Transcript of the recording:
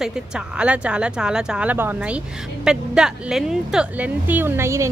అయితే చాలా చాలా చాలా చాలా బాగున్నాయి. పెద్ద లెంతీ ఉన్నాయి. నేను.